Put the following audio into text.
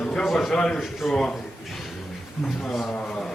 Я вважаю, що